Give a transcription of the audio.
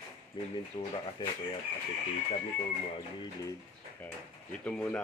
Mimintura kasi kaya pati kisame ko, mga gilid. Yan. Dito muna.